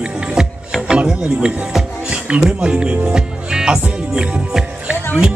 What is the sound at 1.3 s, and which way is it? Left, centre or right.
Speech, centre.